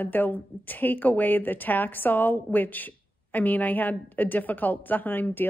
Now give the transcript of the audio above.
They'll take away the Taxol, which, I mean, I had a difficult time